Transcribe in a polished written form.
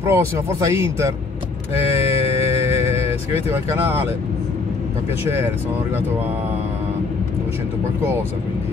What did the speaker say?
Prossima, forza Inter, iscrivetevi al canale, fa piacere, sono arrivato a 900 qualcosa, quindi.